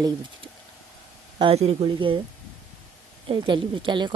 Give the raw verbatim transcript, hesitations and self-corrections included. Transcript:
சளி பிடிச்சிட்டு ராத்திரி குளிக்காத சளி பிடிச்சாலே.